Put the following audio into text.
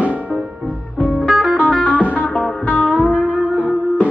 (no speech)